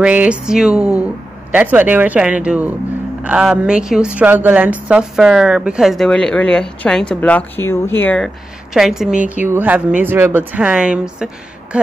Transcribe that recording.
Erase you. That's what they were trying to do. Make you struggle and suffer, because they were literally trying to block you here, trying to make you have miserable times.